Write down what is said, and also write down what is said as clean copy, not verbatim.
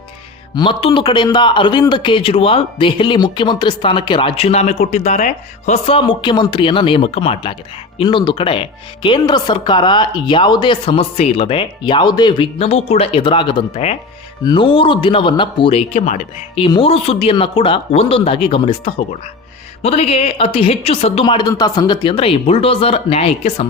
ಮತ್ತೊಂದು ಕಡೆಯಿಂದ ಅರವಿಂದ್ ಕೇಜ್ರಿವಾಲ್ ದೆಹಲಿ ಮುಖ್ಯಮಂತ್ರಿ ಸ್ಥಾನಕ್ಕೆ ರಾಜೀನಾಮೆ ಕೊಟ್ಟಿದ್ದಾರೆ. ಹೊಸ ಮುಖ್ಯಮಂತ್ರಿಯನ್ನ ನೇಮಕ ಮಾಡಲಾಗಿದೆ. ಇನ್ನೊಂದು ಕಡೆ ಕೇಂದ್ರ ಸರ್ಕಾರ ಯಾವುದೇ ಸಮಸ್ಯೆ ಇಲ್ಲದೆ, ಯಾವುದೇ ವಿಘ್ನವೂ ಕೂಡ ಎದುರಾಗದಂತೆ 100 ದಿನವನ್ನ ಪೂರೈಕೆ ಮಾಡಿದೆ. ಈ ಮೂರು ಸುದ್ದಿಯನ್ನ ಕೂಡ ಒಂದೊಂದಾಗಿ ಗಮನಿಸ್ತಾ ಹೋಗೋಣ. ಮೊದಲಿಗೆ ಅತಿ ಹೆಚ್ಚು ಸದ್ದು ಮಾಡಿದಂತಹ ಸಂಗತಿ ಅಂದ್ರೆ ಈ ಬುಲ್ಡೋಸರ್ ನ್ಯಾಯಕ್ಕೆ.